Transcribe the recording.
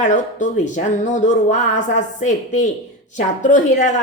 ളൊത്തു വിശന്നു ദുർവാസസ്സെത്തി ശത്രുഹിത.